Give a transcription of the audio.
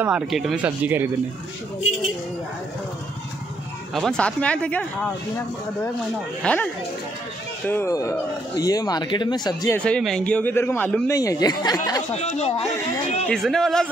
Market में सब्जी खरीदने। अपन साथ में आए थे क्या? हाँ, 2-1 महीना है ना। तो ये मार्केट में सब्जी ऐसे भी महंगी होगी, तेरे को मालूम नहीं है क्या? सस्ती है यार। किसने बोला?